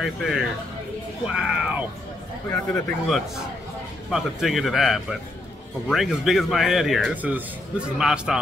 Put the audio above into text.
Right there. Wow. Look how good that thing looks. I'm about to dig into that, but a ring as big as my head here. This is my style.